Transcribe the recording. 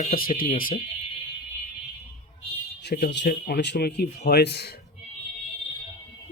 একটা সেটিং আছে, সেটা হচ্ছে অনেক সময় কি ভয়েস।